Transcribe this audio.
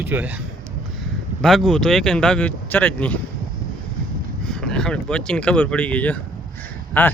ઊંચો છે. ભાગવું તો એક ભાગ ચરે જ નહીં. આપણે બચીને ખબર પડી ગઈ છે. હા.